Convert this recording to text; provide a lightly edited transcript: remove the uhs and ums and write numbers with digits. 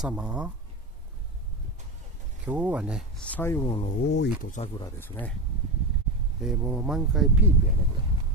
様、今日はね、最後の大糸桜ですね。もう満開ピークやね、これ。